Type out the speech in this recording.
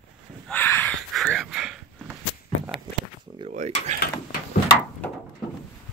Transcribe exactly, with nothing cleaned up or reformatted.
Ah, crap. I can't let this one get away.